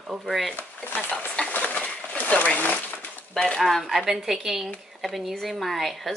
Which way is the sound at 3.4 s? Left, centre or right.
Centre.